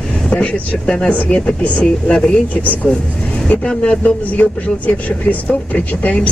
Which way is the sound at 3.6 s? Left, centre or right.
Left.